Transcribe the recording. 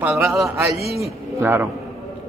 Cuadrada allí. Claro.